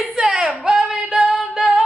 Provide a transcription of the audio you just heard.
Said, Mommy, no, no.